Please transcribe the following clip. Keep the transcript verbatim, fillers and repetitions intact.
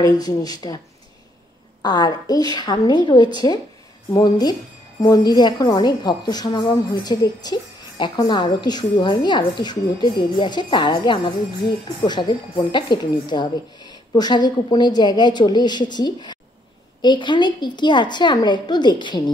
এই জিনিসটা। আর এই সামনেই রয়েছে মন্দির। মন্দিরে এখন অনেক ভক্ত সমাগম হয়েছে দেখছি। এখনও আরতি শুরু হয়নি, আরতি শুরু হতে দেরি আছে। তার আগে আমাদের গিয়ে একটু প্রসাদের কুপনটা কেটে নিতে হবে। প্রসাদের কুপনের জায়গায় চলে এসেছি। এখানে কি কি আছে আমরা একটু দেখে নিই।